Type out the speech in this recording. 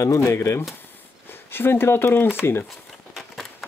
Nu negre. Și ventilatorul în sine.